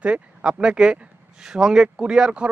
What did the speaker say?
আপনাকে সঙ্গে কুরিয়ার খরচ।